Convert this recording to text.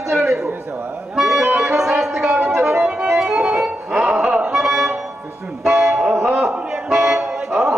నీకు తగిన శాస్తి గావించదు. ఆహా. ఆహా.